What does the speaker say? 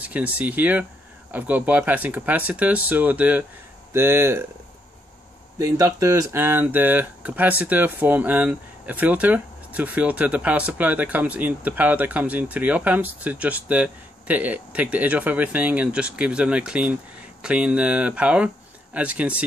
As you can see here, I've got bypassing capacitors, so the inductors and the capacitor form a filter to filter the power supply that comes in, the power that comes into the opamps, to just take the edge off everything and just gives them a clean power. As you can see.